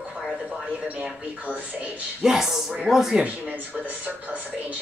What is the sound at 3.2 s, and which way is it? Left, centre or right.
Speech, right.